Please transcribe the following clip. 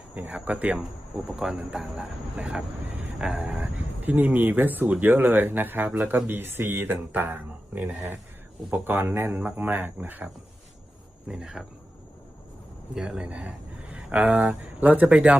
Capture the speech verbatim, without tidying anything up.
นี่ครับก็เตรียมอุปกรณ์ต่างๆละนะครับอ่าที่นี่มีwetsuit เยอะเลยนะครับ แล้วก็ B C ต่างๆนี่นะฮะอุปกรณ์แน่นมากๆนะครับ นี่นะครับ เยอะเลยนะฮะเอ่อเราจะไปดำ